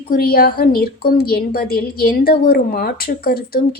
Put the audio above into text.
குறியாக நிற்கும் என்பதில் எந்த ஒரு மாற்று கருத்தும்.